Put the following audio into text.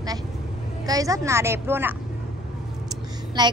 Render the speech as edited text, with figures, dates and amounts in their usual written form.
Này, cây rất là đẹp luôn ạ. Này.